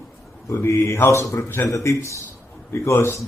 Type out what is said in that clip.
to the House of Representatives because